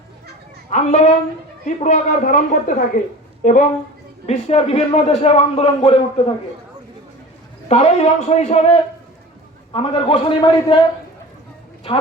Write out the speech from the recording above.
আন্দোলন তীব্র আকার ধারণ করতে থাকে এবং বিশ্বের বিভিন্ন দেশেও আন্দোলন গড়ে উঠতে থাকে। তারই অংশ হিসাবে আমাদের গোসানিমারিতে।